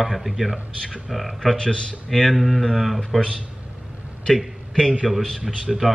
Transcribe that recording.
I have to get crutches, and of course take painkillers, which the